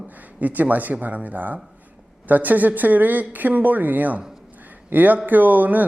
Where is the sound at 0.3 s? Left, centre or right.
Right.